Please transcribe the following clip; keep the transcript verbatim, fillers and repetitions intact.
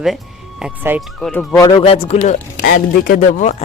এক সাইড করে। তো বড় গাছগুলো একদিকে দেবো।